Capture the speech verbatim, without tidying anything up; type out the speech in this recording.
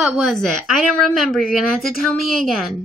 What was it? I don't remember. You're gonna have to tell me again.